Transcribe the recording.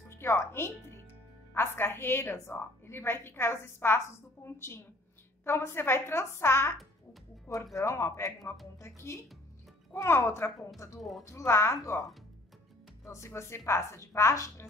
Porque, ó, entre as carreiras, ó, ele vai ficar os espaços do pontinho. Então, você vai trançar o cordão, ó, pega uma ponta aqui, com a outra ponta do outro lado, ó. Então, se você passa de baixo pra